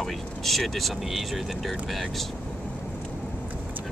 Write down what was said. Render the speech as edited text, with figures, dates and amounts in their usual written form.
Probably should do something easier than dirt bags.